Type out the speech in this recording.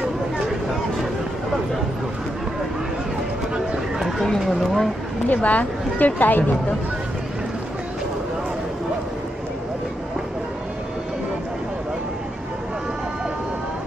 Ito yung ano. Di ba? Picture tayo dito.